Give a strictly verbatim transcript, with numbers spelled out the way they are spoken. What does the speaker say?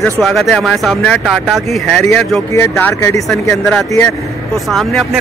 स्वागत है। हमारे सामने है टाटा की हैरियर, जो कि है डार्क एडिशन के अंदर आती है। तो सामने अपने।